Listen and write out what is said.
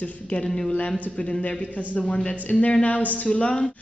To get a new lamp to put in there because the one that's in there now is too long.